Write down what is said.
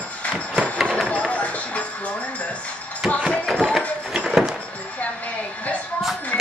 And the bottle actually gets blown in this. How many bottles you can make? This one.